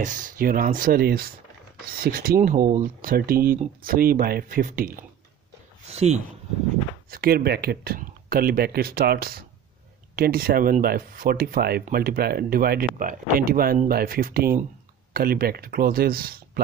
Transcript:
Yes, your answer is 16 whole 33 by 50. C, square bracket, curly bracket starts, 27 by 45 multiplied divided by 21 by 15, curly bracket closes,